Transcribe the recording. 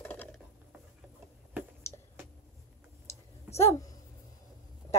So,